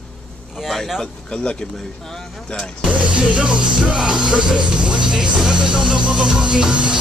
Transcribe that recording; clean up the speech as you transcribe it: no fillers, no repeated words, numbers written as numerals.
Yeah, I know. Good looking, baby. Thanks. You don't stop, 'cause it's 187 on the motherfucking.